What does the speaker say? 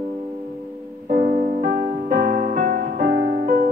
(no speech)